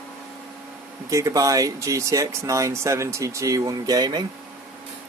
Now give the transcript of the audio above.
Gigabyte GTX 970 G1 Gaming.